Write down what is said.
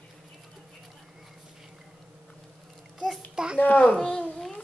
Just that No.